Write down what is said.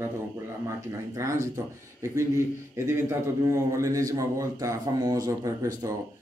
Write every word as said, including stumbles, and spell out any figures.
Con quella macchina in transito e quindi è diventato di nuovo l'ennesima volta famoso per questo.